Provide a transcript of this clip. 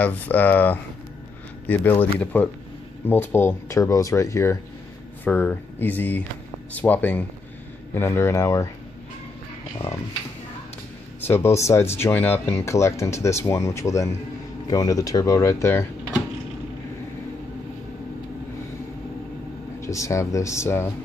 Have the ability to put multiple turbos right here for easy swapping in under an hour. So both sides join up and collect into this one, which will then go into the turbo right there. Just have this